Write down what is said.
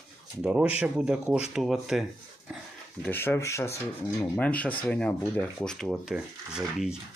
Дорожче буде коштувати, дешевша, ну, менша свиня буде коштувати забій.